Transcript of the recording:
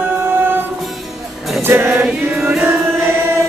I dare you to live.